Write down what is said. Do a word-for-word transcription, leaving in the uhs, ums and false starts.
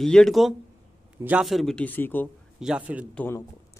BEd को या फिर बीटीसी को या फिर दोनों को।